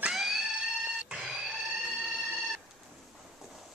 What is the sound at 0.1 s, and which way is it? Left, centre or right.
Music, centre.